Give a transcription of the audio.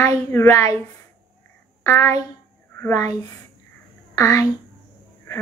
I rise, I rise, I.